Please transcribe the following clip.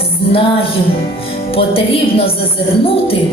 Знаю, потрібно зазирнути.